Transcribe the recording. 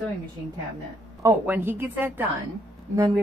Sewing machine cabinet. Oh, when he gets that done, then we